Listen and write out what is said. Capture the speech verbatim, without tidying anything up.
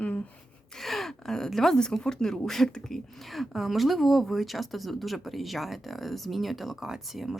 Для вас дискомфортний рух, як такий. Можливо, ви часто дуже переїжджаєте, змінюєте локації.